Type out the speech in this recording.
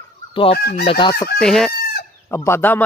तो आप लगा सकते हैं। अब बादाम।